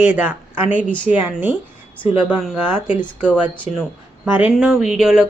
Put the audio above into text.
లేదా అనే విషయాన్ని సులభంగా తెలుసుకోవచ్చును. మరెన్నో వీడియోల.